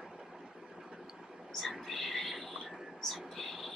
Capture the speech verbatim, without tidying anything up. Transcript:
Someday, someday.